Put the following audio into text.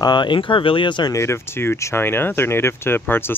Incarvillias are native to China. They're native to parts of